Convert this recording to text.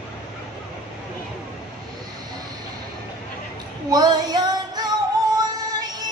ويدعو.